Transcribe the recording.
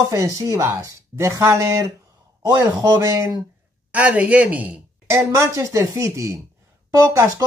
Ofensivas de Haller o el joven Adeyemi. El Manchester City, pocas